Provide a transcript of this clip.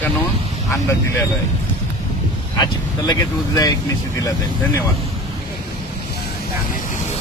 ठिकाणाहून अंदाज दिलेला आहे. आज तर लगेच उद्या एक मेसेज दिला जाईल. धन्यवाद.